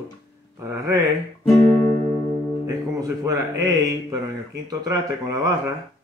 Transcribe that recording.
Para re es como si fuera A, pero en el quinto traste con la barra.